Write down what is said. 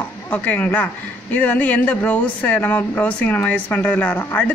ஓகேங்களா? இது வந்து எந்த ப்ரௌசர் நம்ம ப்ரௌசிங் நம்ம யூஸ் பண்ணுறதுல வரும். அடுத்து.